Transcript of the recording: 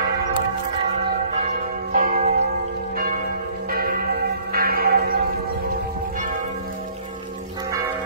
(no speech)